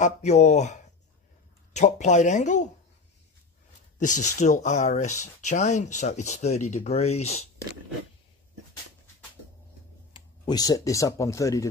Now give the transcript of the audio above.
Up your top plate angle. This is still RS chain, so it's 30 degrees. We set this up on 30